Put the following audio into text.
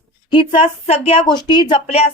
हिचा सगळ्या गोष्टी जपल्या.